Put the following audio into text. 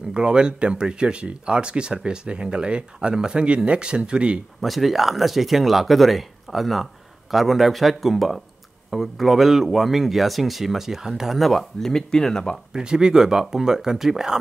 Global temperature si earth ki surface de hengalai aduna mathangi next century masida yamna chaitheng lakadore. Aduna carbon dioxide kumba global warming gas si masi hanthanaba limit pinanaba prithibi goiba pumba country mayam.